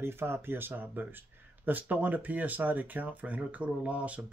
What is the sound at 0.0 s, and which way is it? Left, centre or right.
Speech, right.